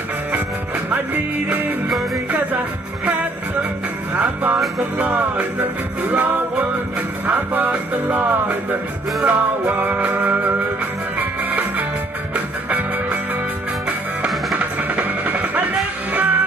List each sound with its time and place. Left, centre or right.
0.8 s music: right
4.1 s music: right
7.2 s music: right
7.7 s music: centre
12.4 s music: right